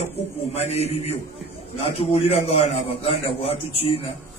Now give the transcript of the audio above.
Kukuuma n'ebibyo. N'atubuulira nga wano Abaganda bwatukiina.